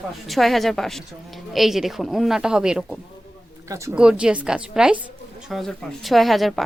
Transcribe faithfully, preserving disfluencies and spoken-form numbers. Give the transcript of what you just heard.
ছয় হাজার পাঁচশো। এই যে দেখুন, ওন্নাটা হবে এরকম গর্জিয়াস কাজ। প্রাইস ছয় হাজার পাঁচশো। ছয় হাজার।